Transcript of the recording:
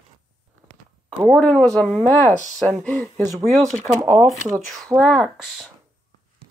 Gordon was a mess, and his wheels had come off the tracks.